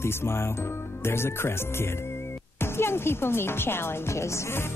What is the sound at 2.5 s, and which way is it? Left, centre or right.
Speech, left.